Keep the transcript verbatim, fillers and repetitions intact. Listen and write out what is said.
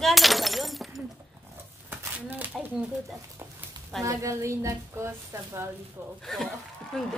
Tagalog ba yun? Ano? I'm good at volleyball. Magaling ako sa volleyball po.